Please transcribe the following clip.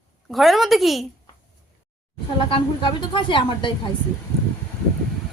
ঘরের মধ্যে কি শালা কানকুড়ি কাবি তো খাইছে, আমারটাই খাইছে।